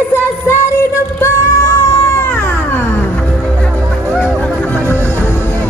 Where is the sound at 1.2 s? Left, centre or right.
Left.